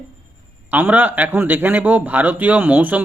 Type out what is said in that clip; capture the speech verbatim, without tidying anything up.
আমরা এখন দেখে নেব ভারতীয় মৌসম।